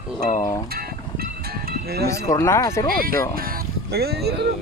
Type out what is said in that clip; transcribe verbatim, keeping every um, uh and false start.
Oh. Umiscore na si Rod. Oh.